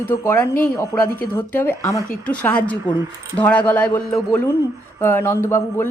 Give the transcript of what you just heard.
তো করার নেই, অপরাধীকে ধরতে হবে, আমাকে একটু সাহায্য করুন। ধরা গলায় বলল, বলুন। নন্দবাবু বললেন।